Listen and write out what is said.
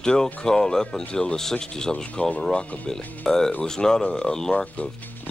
Still called up until the 60s, I was called a rockabilly. It was not a mark of